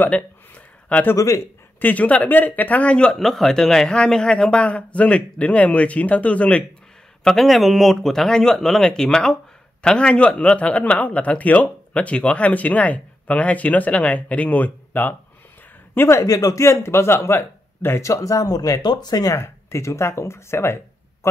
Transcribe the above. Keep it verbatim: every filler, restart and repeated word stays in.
Đấy. À, thưa quý vị, thì chúng ta đã biết ấy, cái tháng hai nhuận nó khởi từ ngày hai mươi hai tháng ba dương lịch đến ngày mười chín tháng tư dương lịch. Và cái ngày mùng một của tháng hai nhuận nó là ngày Kỷ Mão. Tháng hai nhuận nó là tháng Ất Mão, là tháng thiếu, nó chỉ có hai mươi chín ngày và ngày hai mươi chín nó sẽ là ngày ngày Đinh Mùi. Đó. Như vậy việc đầu tiên thì bao giờ cũng vậy, để chọn ra một ngày tốt xây nhà thì chúng ta cũng sẽ phải